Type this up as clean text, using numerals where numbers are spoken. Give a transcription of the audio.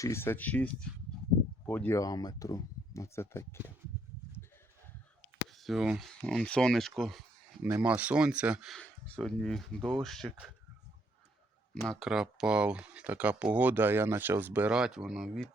66 по діаметру. Оце таке. Все, вон сонечко, нема сонця. Сьогодні дощик накрапав. Така погода, я почав збирати, воно вітер.